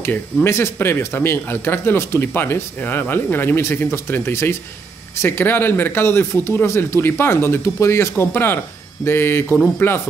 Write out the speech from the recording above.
Que meses previos también al crack de los tulipanes, ¿vale? En el año 1636, se creara el mercado de futuros del tulipán, donde tú podías comprar con un plazo.